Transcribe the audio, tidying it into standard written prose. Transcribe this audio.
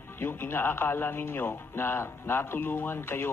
Yung inaakala ninyo na natulungan kayo.